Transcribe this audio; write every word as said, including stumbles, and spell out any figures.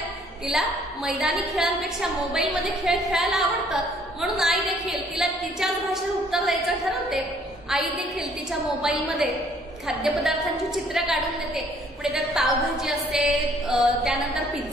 तिला मैदानी खेळांपेक्षा मोबाईलमध्ये खेळ खेळायला आवडतं, म्हणून आई देखील तिला तिच्याच भाषेत उत्तर द्यायचं ठरवते. आई देखील तिच्या मोबाईलमध्ये खाद्यपदार्थांची चित्र काढून देते. म्हणजे त्यात पावभाजी असते, त्यानंतर पिझ्झा.